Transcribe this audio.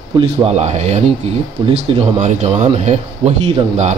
Police वाला है, यानी कि पुलिस के जो हमारे जवान हैं वही रंगदार।